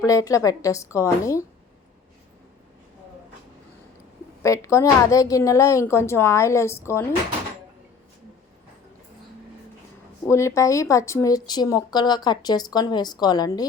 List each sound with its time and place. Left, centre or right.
0.0 s speech: centre
4.4 s speech: centre
10.2 s speech: centre